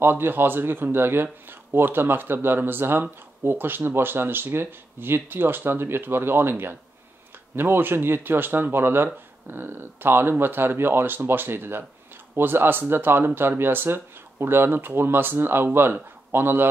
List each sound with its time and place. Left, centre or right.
0.0 s a man's voice: right